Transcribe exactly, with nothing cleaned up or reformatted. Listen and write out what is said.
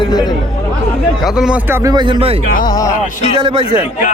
কাতল মাছটা আপনি পাইছেন ভাই? কি জালে পাইছেন?